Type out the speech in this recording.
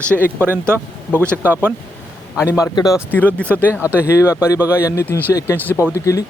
401पर्यंत बघू शकता आपण. आणि मार्केट स्थिरच दिसत आहे. आता हे व्यापारी बघा, यांनी 381ची पावती केली.